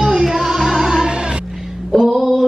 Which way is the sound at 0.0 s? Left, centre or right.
Centre.